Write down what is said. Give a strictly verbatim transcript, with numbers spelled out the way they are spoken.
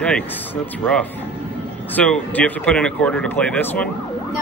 Yikes, that's rough. So, do you have to put in a quarter to play this one?